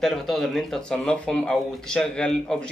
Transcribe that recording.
مختلفة تقدر ان انت تصنفهم أو تشغل.